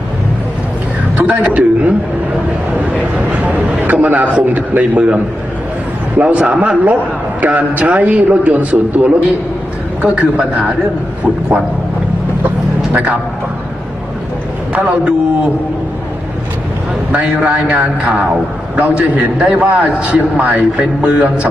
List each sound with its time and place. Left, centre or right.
1.1 s a sound: right
3.9 s a man's voice: right
12.9 s a man's voice: right
14.7 s a man's voice: right
17.5 s a man's voice: right